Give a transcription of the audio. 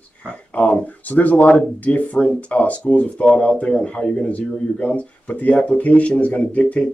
So there's a lot of different schools of thought out there on how you're going to zero your guns, but the application is going to dictate.